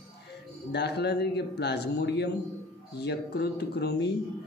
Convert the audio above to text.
દાખલા તરીકે પ્લાઝ્મોડિયમ, યકૃત કૃમિ.